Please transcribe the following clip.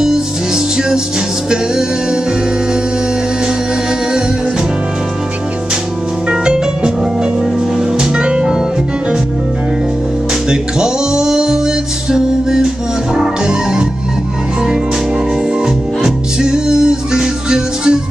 Tuesday's just as bad. They call it Stormy Monday. Tuesday's just as